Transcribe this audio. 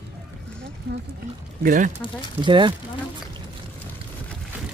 Mira, échale.